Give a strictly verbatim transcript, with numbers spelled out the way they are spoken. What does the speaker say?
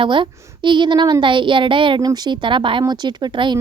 ಈಗ ಇದನ್ನು ಒಂದು ಎರಡೇ ಎರಡು ನಿಮಿಷ ಈ ಥರ ಬಾಯಿ ಮುಚ್ಚಿಟ್ಬಿಟ್ರೆ.